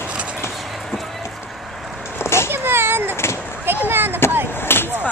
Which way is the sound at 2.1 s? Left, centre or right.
Left.